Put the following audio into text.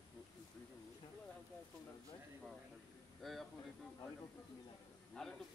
এই আপু একটু।